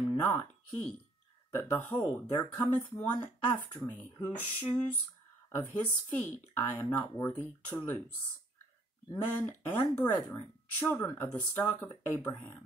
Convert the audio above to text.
Not he, but behold, there cometh one after me, whose shoes of his feet I am not worthy to loose. Men and brethren, children of the stock of Abraham,